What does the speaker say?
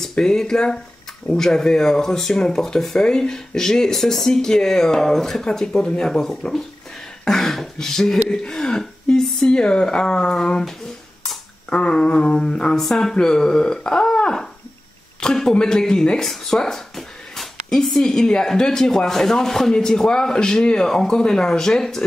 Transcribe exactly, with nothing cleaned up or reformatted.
Spade là, où j'avais euh, reçu mon portefeuille. J'ai ceci qui est euh, très pratique pour donner à boire aux plantes. J'ai ici euh, un, un, un simple euh, ah, truc pour mettre les Kleenex, soit. Ici, il y a deux tiroirs et dans le premier tiroir, j'ai encore des lingettes.